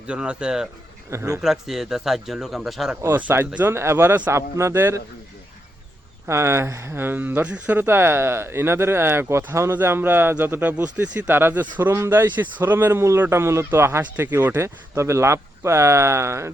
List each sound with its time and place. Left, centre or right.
0.1 s speech: centre
1.1 s speech: right
1.4 s speech: centre
3.2 s speech: right
6.2 s speech: right